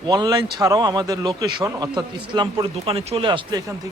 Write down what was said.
Online ছাড়াও আমাদের location অর্থাৎ ইসলামপুরের দোকানে চলে আসলে এখান থেকে।